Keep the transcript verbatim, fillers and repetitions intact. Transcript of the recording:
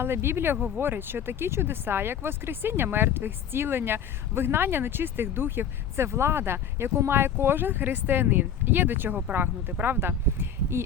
Але Біблія говорить, що такі чудеса, як воскресіння мертвих, зцілення, вигнання нечистих духів, це влада, яку має кожен християнин. Є до чого прагнути, правда? І